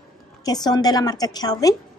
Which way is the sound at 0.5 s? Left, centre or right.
Centre.